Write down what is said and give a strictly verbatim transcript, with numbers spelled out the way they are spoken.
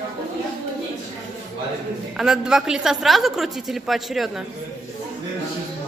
А надо два колеса сразу крутить или поочередно?